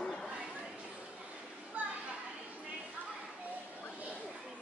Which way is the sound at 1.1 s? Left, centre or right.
Right.